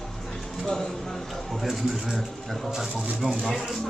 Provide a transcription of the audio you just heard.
Powiedzmy, że jako tako wygląda.